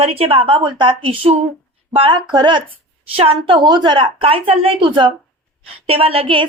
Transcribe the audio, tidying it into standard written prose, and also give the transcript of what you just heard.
ईश्वरीचे बाबा बोलतात, इशू बाळा, खरंच शांत हो जरा, काय चाललंय तुझं? तेव्हा लगेच.